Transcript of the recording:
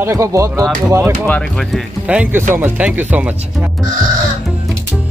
मुबारक हो, बहुत बहुत मुबारक हो। मुबारक हो जी। Thank you so much, thank you so much.